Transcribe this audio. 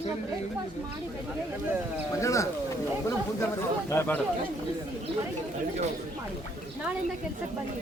Breakfast ಮಾಡಿ ಬೆಳಿಗ್ಗೆ ಎಲ್ಲ ನಾಳೆಯಿಂದ ಕೆಲ್ಸಕ್ಕೆ ಬನ್ನಿ.